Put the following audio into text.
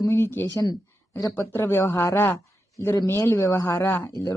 Communication ಅಂದ್ರೆ ಪತ್ರ ವ್ಯವಹಾರ, ಇಲ್ಲದ್ರೆ ಮೇಲ್ ವ್ಯವಹಾರ, ಇಲ್ಲ.